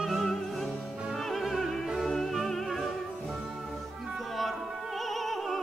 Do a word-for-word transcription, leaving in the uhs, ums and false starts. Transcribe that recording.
The